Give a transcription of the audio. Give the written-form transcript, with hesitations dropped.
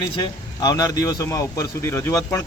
છે. આવનાર દિવસોમાં ઉપર સુધી રજૂઆત પણ.